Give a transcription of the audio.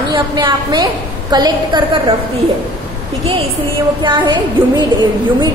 अपने आप में कलेक्ट कर कर रखती है, ठीक है, इसलिए वो क्या है, ह्यूमिड।